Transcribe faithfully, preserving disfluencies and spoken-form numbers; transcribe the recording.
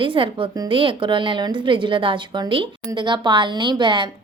సరిపోతుంది. ఎక్కువ రోజులు నిల్వ ఉంటే ఫ్రిడ్జ్లో దాచుకోండి. ముందుగా పాలని.